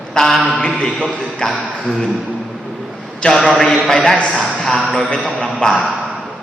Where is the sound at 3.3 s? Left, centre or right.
Centre.